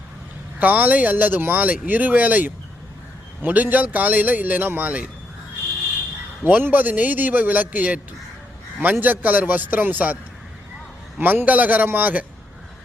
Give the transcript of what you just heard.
காலை அல்லது மாலை இருவேளையும், முடிஞ்சால் காலையில் இல்லைன்னா மாலையில் 9 நெய் தீப விளக்கு ஏற்றி மஞ்சள் கலர் வஸ்திரம் சாத்தி மங்களகரமாக.